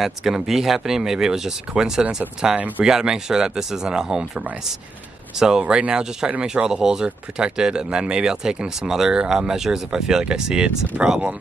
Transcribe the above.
That's going to be happening. Maybe it was just a coincidence at the time. We got to make sure that this isn't a home for mice. So right now, just try to make sure all the holes are protected, and then maybe I'll take into some other measures if I feel like I see it's a problem.